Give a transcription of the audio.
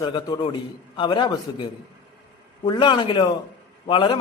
തിളക്കത്തോടുകൂടി അവരാ ബസ് കയറി. ഉള്ളാണെങ്കിലോ വളരെ.